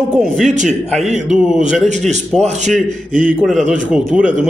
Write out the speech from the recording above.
O convite aí do gerente de esporte e coordenador de cultura do